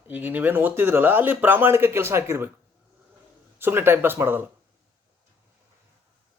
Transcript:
ಈಗ ನೀವೇನು ಓದ್ತಿದ್ರಲ್ಲ, ಅಲ್ಲಿ ಪ್ರಾಮಾಣಿಕ ಕೆಲಸ ಹಾಕಿರ್ಬೇಕು, ಸುಮ್ಮನೆ ಟೈಮ್ ಪಾಸ್ ಮಾಡೋದಲ್ಲ.